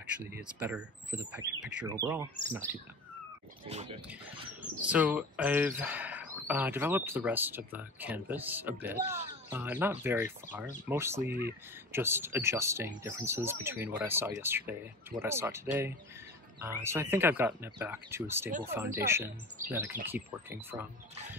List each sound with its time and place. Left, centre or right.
0.0 s speech: centre
3.6 s speech: right
4.8 s speech: centre